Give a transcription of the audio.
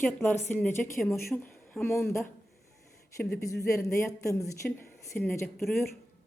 Yatları silinecek Emoş'un ama onu da şimdi biz üzerinde yattığımız için silinecek duruyor.